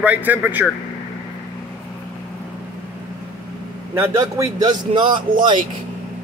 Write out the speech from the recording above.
Right temperature. Now, duckweed does not like